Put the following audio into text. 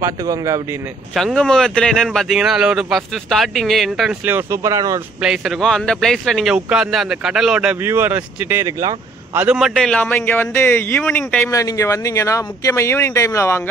பார்த்துக்கோங்க அப்படின்னு. சங்குமுகத்தில் என்னன்னு பார்த்தீங்கன்னா அதில் ஒரு ஃபஸ்ட்டு ஸ்டார்டிங்கே என்ட்ரன்ஸ்லேயே ஒரு சூப்பரான ஒரு பிளேஸ் இருக்கும். அந்த பிளேஸில் நீங்கள் உட்கார்ந்து அந்த கடலோட வியூவை ரசிச்சுட்டே இருக்கலாம். அது மட்டும் இல்லாமல் இங்கே வந்து ஈவினிங் டைமில் நீங்கள் வந்தீங்கன்னா, முக்கியமாக ஈவினிங் டைமில் வாங்க.